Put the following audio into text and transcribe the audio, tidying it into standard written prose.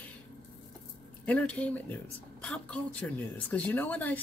Entertainment news, pop culture news, because you know what I